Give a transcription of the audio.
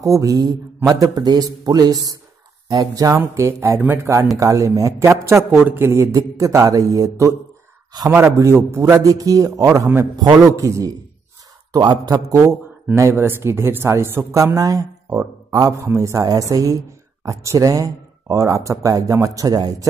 को भी Madhya Pradesh police exam के एडमिट कार्ड निकालने में कैप्चा कोड के लिए दिक्कत आ रही है तो हमारा वीडियो पूरा देखिए और हमें फॉलो कीजिए। तो आप सबको नए वर्ष की ढेर सारी शुभकामनाएं और आप हमेशा ऐसे ही अच्छे रहें और आप सबका एग्जाम अच्छा जाए।